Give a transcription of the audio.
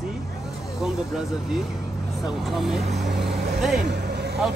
Congo Brazzaville, Sao Tome, then out.